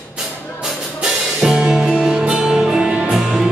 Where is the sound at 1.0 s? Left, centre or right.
Centre.